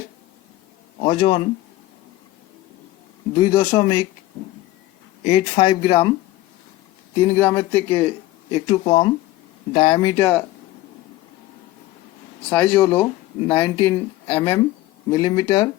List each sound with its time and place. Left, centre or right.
1.0 s speech: centre
3.3 s speech: centre
5.2 s speech: left
7.2 s speech: centre
8.5 s speech: centre
12.5 s speech: centre